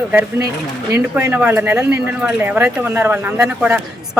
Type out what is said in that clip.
గర్భిణి నిండిపోయిన వాళ్ళ, నెలలు నిండిన వాళ్ళు ఎవరైతే ఉన్నారో వాళ్ళందరినీ కూడా.